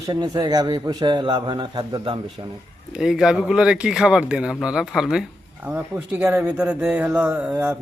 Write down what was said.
নিচে গাভী পুষে লাভ হয় না, খাদ্যের দাম বেশি অনেক। এই গাভীগুলোরে কি খাবার দেন আপনারা ফার্মে? আমরা পুষ্টিকারের ভিতরে দেই হলো।